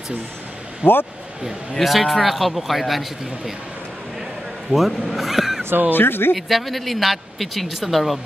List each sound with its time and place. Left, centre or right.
0.8 s speech: right
1.8 s speech: centre
4.6 s speech: centre
5.9 s speech: left
6.3 s speech: centre